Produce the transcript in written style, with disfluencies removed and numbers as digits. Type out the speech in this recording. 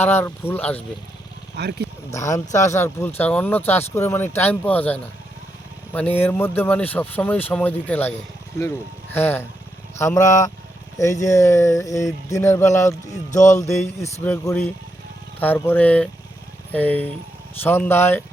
আর ফুল আসবে। আর কি? ধান চাষ আর ফুল চাষ, অন্য চাষ করে মানে টাইম পাওয়া যায় না, মানে এর মধ্যে মানে সবসময় সময় দিতে লাগে। ফুলের মধ্যে। হ্যাঁ, আমরা এই যে এই দিনের বেলা জল দিই, স্প্রে করি, তারপরে এই সন্ধ্যায়।